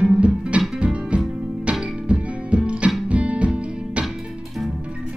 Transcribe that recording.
(no speech)